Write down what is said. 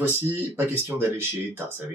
Voici, pas question d'aller chez Etat, avec.